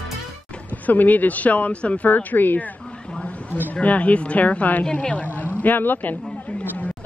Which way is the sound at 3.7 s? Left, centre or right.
Left.